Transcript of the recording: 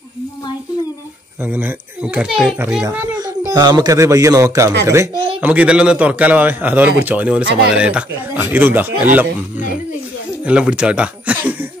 അങ്ങനെ കറക്റ്റ് അറിയില്ല. ആ, നമുക്കത് പയ്യെ നോക്കാം. നമുക്ക് ഇതെല്ലാം ഒന്ന് തുറക്കാലോ. അതോനെ പിടിച്ചോ, അതിന് ഓന് സമാധാനേട്ടാ. ആ, ഇതുണ്ടാ എല്ലാം എല്ലാം പിടിച്ചോ കേട്ടാ.